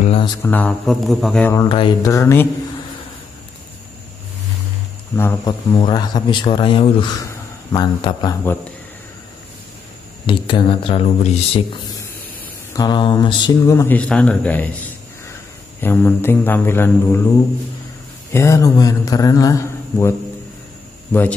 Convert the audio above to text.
Jelas knalpot gue pakai Ron Rider nih, knalpot murah tapi suaranya waduh mantap lah buat Dika, nggak terlalu berisik. Kalau mesin gue masih standar guys, yang penting tampilan dulu ya, lumayan keren lah buat baca.